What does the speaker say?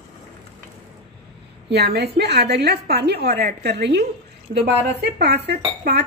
यहाँ मैं इसमें आधा गिलास पानी और ऐड कर रही हूँ। दोबारा से 5 से 5।